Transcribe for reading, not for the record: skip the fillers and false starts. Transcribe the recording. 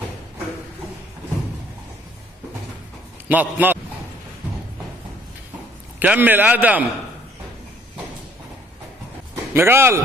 نط نط. كمل آدم. ميرال.